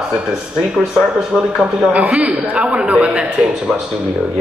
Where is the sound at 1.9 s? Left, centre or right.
Right.